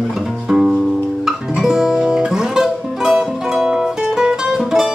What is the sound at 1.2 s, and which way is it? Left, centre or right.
Guitar, centre.